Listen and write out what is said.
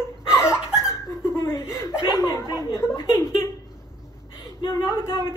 Wait, bring it, bring it, bring it. No, not with that, with